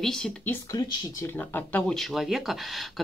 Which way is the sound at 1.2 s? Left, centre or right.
Left.